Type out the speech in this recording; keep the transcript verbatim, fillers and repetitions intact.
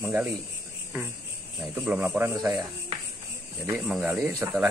Menggali. Hmm. Nah, itu belum laporan ke saya. Jadi menggali setelah.